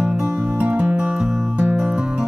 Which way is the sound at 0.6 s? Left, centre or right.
Centre.